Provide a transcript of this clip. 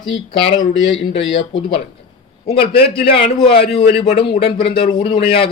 ராசிக்காரர்களுடைய இன்றைய பொது பலன்கள். உங்கள் பேச்சிலே அனுபவ அறிவு வெளிப்படும். உடன் பிறந்தவர் உறுதுணையாக.